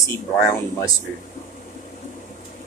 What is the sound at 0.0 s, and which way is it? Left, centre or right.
Speech, centre.